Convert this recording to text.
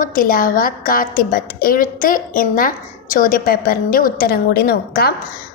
തിലാവ കാത്തിബത്ത് എഴുത്ത് എന്ന ചോദ്യപേപ്പറിന്റെ ഉത്തരം കൂടി നോക്കാം.